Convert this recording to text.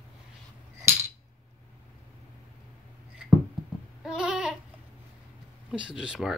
This is just smart.